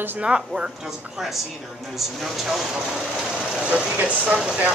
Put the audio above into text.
Does not work. Doesn't press either, and there's no telephone. So if you get stuck with that.